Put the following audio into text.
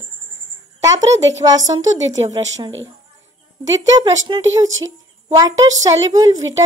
ତାପରେ ଦେଖିବା ଆସନ୍ତୁ ଦ୍ୱିତୀୟ ପ୍ରଶ୍ନଟି। ଦ୍ୱିତୀୟ ପ୍ରଶ୍ନଟି ହେଉଛି, ୱାଟର ସଲ୍ୟୁବୁଲ୍।